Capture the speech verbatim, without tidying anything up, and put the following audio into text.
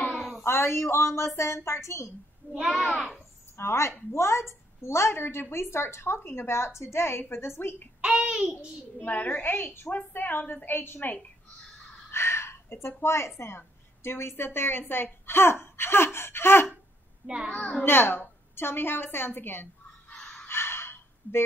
Are you on lesson thirteen? Yes. All right. What letter did we start talking about today for this week? H. Letter H. What sound does H make? It's a quiet sound. Do we sit there and say, ha, ha, ha? No. No. Tell me how it sounds again.